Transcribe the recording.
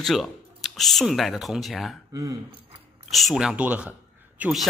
这宋代的铜钱，数量多得很，就像。